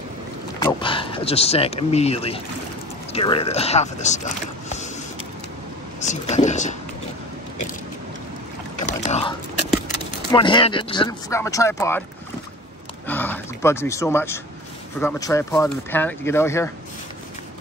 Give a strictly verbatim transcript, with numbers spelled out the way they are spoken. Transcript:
Nope, it just sank immediately. Let's get rid of the half of this stuff. Let's see what that does. Come on now. One-handed, because I forgot my tripod. Oh, it bugs me so much. Forgot my tripod in a panic to get out here.